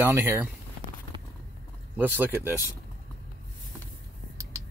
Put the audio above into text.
Down to here. Let's look at this.